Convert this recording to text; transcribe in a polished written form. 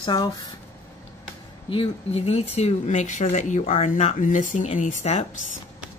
Yourself, you need to make sure that you are not missing any steps.